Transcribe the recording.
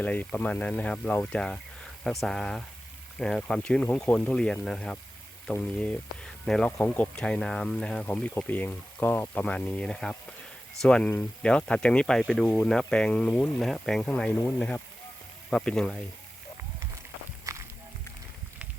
อะไรประมาณนั้นนะครับ เราจะรักษา ความชื้นของโคนทุเรียนนะครับ ตรงนี้ในล็อกของกบชายน้ำนะฮะของพี่กบเองก็ประมาณนี้นะครับ ส่วนเดี๋ยวถัดจากนี้ไปไปดูนะแปลงนู้นนะฮะแปลงข้างในนู้นนะครับ ว่าเป็นอย่างไร